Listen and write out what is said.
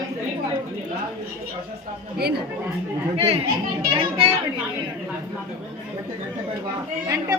ಏನು? ಗಂಟೆ. ಗಂಟೆ.